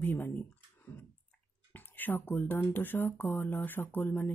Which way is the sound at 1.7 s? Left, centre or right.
Left.